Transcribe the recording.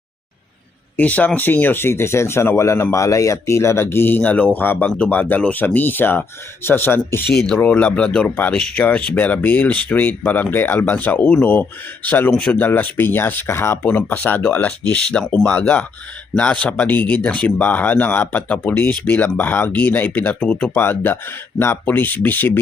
Isang senior citizen sa nawala ng malay at tila naghihingalo habang dumadalo sa misa sa San Isidro Labrador Parish Church, Veraville Street, Barangay Almanza 1 sa lungsod ng Las Piñas kahapon ng pasado alas 10 ng umaga. Nasa paligid ng simbahan ng apat na pulis bilang bahagi na ipinatutupad na police visibility.